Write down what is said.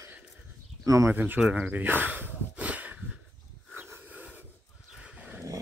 No me censuren el vídeo.